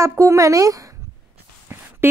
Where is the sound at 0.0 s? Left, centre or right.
Right.